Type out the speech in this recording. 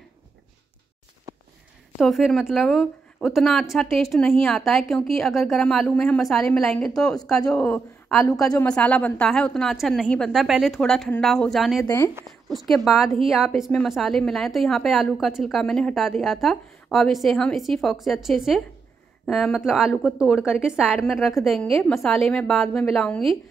तो फिर मतलब उतना अच्छा टेस्ट नहीं आता है, क्योंकि अगर गर्म आलू में हम मसाले मिलाएंगे तो उसका जो आलू का जो मसाला बनता है उतना अच्छा नहीं बनता। पहले थोड़ा ठंडा हो जाने दें, उसके बाद ही आप इसमें मसाले मिलाएं। तो यहाँ पे आलू का छिलका मैंने हटा दिया था। अब इसे हम इसी फोर्क से अच्छे से मतलब आलू को तोड़ करके साइड में रख देंगे, मसाले में बाद में मिलाऊंगी।